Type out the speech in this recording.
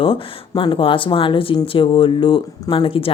మన కోసం ఆలోచించే వాళ్ళు, మనకి.